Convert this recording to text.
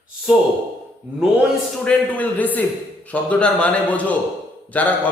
So no student will receive শব্দটার মানে বোঝো যারা।